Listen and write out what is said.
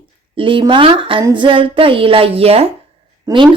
லிமா அன்சல்த இலைய மின்.